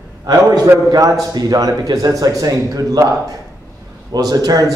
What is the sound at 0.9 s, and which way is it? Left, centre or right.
A man's voice, right.